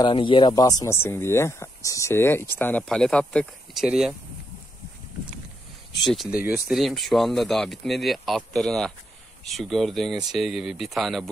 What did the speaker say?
Hani yere basmasın diye şeye iki tane palet attık içeriye. Şu şekilde göstereyim. Şu anda daha bitmedi. Altlarına şu gördüğünüz şey gibi bir tane.